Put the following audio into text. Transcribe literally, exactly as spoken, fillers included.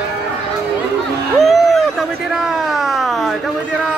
ទៅវិញទៀតហើយទៅវិញទៀត។